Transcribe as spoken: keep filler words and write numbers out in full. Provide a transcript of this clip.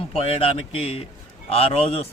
పోయడానికి ఆ రోజు.